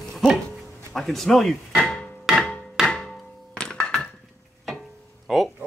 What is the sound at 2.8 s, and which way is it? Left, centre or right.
Music, centre.